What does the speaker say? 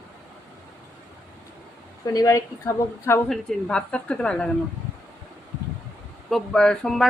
শনিবারে কী খাবো খাবো খেলেছি, ভাত টাত খেতে ভালো লাগে না। রোববার সোমবার।